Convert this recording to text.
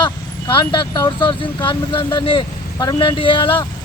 Contract outsourcing కార్మికులందరినీ permanent చేయాలా.